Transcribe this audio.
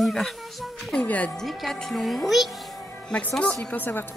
On y va. Arrivé à Decathlon. Oui. Maxence, il pense avoir trouvé.